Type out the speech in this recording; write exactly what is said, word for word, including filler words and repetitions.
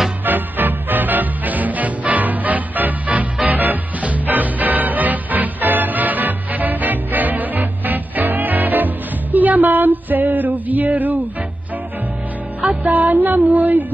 Ja mám dceru Vieru a tá na môj